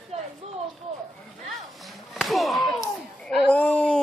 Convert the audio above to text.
Oh!